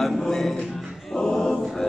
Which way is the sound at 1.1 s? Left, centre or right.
Centre.